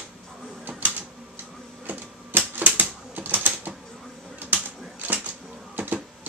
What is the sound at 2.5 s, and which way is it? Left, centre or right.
Typewriter, right.